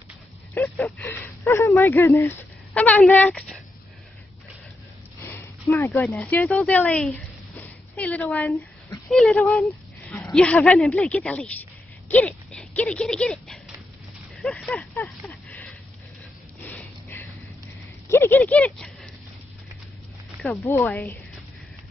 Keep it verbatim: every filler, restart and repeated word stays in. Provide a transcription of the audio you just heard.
Oh my goodness. Come on, Max. My goodness, you're so silly. Hey, little one. Hey, little one. Yeah, run and play. Get the leash. Get it. Get it, get it, get it. Get it, get it, get it. Good boy.